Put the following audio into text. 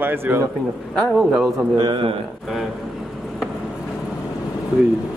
Waar is hij wel? Nog niet. Ah, wel, jawel, zijn beeld. Ja. 3.